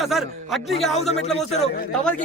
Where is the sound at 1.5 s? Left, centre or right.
Left.